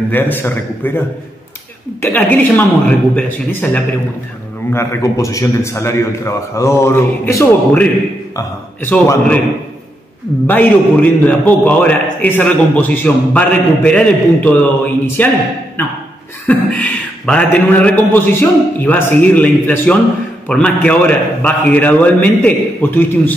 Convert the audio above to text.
¿Se recupera? ¿A qué le llamamos recuperación? Esa es la pregunta. Una recomposición del salario del trabajador. Eso va a ocurrir. Ajá. Eso va a ocurrir. Va a ir ocurriendo de a poco. Ahora, ¿esa recomposición va a recuperar el punto inicial? No. Va a tener una recomposición y va a seguir la inflación. Por más que ahora baje gradualmente, vos tuviste un